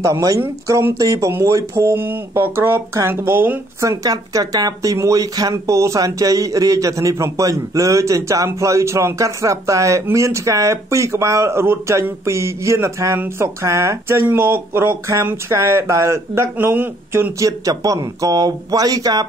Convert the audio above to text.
តាមិញ ក្រុមទី6 ភូមិបក្របខាងត្បូង សង្កាត់កាកាបទី1 ខណ្ឌពោធិ៍សែនជ័យ រាជធានីភ្នំពេញ លើចិញ្ចើមផ្លូវឆ្លងកាត់ ស្រាប់តែមានឆ្កែពីរក្បាលរត់ចេញពីយានដ្ឋានសុខា ចេញមករកខាំឆ្កែដែលដឹកនោះជនជាតិជប៉ុន ក៏វាយការ